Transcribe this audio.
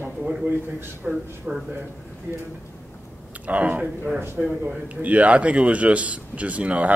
But what do you think spurred that at the end? Or Staley, go ahead. Yeah, I think it was just you know,